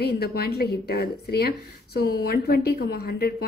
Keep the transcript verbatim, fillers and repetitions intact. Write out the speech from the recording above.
இந்த பாயிண்ட்ல ஹிட் ஆகுது, சரியா? So one twenty comma hundred.